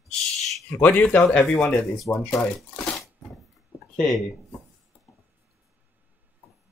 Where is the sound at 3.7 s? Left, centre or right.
Right.